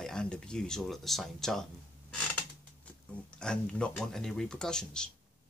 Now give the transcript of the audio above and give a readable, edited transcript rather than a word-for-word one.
and abuse all at the same time and not want any repercussions.